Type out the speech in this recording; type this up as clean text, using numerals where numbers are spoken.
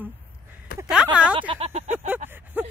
Come out.